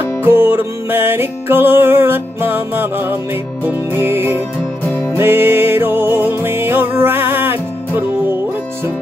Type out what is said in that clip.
A coat of many colour that my mama made for me, made only of rags, but wore it so.